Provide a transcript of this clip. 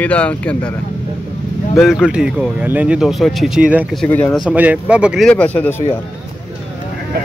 के अंदर है, बिल्कुल ठीक हो गया। लें जी दोस्तों, अच्छी चीज़ है, किसी को जानवर समझ आए। बा बकरी के पैसे दसो यार।